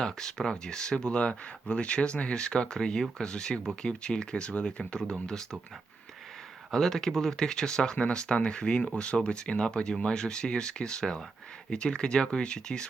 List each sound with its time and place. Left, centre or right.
0.0 s speech: centre
6.7 s speech: centre